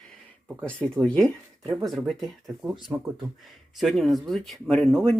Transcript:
Поки світло є, треба зробити таку смакоту. Сьогодні у нас будуть мариновані.